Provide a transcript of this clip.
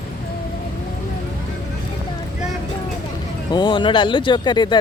ಹ್ಞೂ, ನೋಡು, ಅಲ್ಲೂ ಜೋಕರ್ ಇದ್ದಾರೆ.